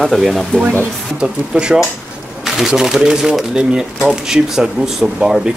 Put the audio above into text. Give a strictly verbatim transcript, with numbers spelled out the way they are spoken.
Che è una bomba. Buonissimo. A tutto ciò mi sono preso le mie Popchips al gusto barbecue.